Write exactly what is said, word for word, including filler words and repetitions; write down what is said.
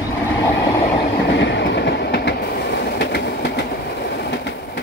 (no speech)